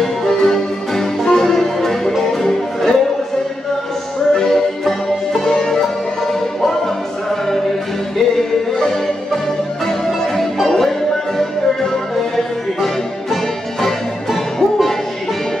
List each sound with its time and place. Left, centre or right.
0.0 s music: centre
4.3 s music: centre
8.4 s music: centre
13.3 s music: centre